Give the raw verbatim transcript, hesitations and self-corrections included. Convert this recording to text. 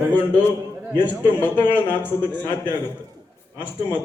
ತಗೊಂಡು ಎಷ್ಟು ಮತಗಳನ್ನ ಹಾಕ್ಸೋದಕ್ಕೆ ಸಾಧ್ಯ ಆಗುತ್ತೆ ಅಷ್ಟು ಮತ.